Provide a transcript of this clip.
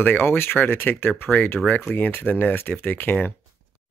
They always try to take their prey directly into the nest if they can.